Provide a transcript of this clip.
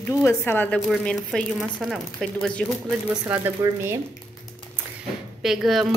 Duas saladas gourmet, não foi uma só não. Foi duas de rúcula e duas saladas gourmet. Pegamos.